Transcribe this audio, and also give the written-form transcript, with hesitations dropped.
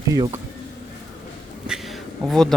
Копійок. Вода.